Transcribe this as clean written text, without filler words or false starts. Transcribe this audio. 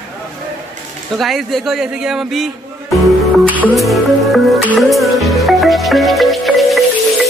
तो गाइस देखो जैसे कि हम अभी।